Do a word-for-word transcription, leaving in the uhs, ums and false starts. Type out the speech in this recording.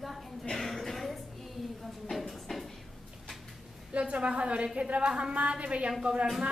Entre productores y consumidores. Los trabajadores que trabajan más deberían cobrar más.